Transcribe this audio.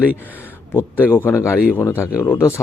প্রত্যেক ওখানে গাড়ি ওখানে থাকে। ওটা।